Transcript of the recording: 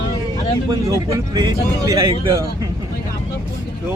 ती पण झोपून फ्रेश उठली आहे एकदम.